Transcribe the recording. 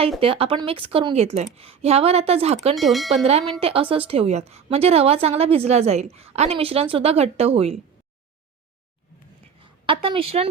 साहित्य आपण मिक्स करून घेतलंय. ह्यावर आता झाकण ठेवून 15 मिनिटे असंच ठेवूयात, म्हणजे रवा चांगला भिजला जाईल आणि मिश्रणसुद्धा घट्ट होईल. आता मिश्रण.